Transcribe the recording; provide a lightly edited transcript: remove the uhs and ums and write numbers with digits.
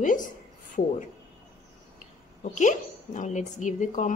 Is 4. Okay, now let's give the comma.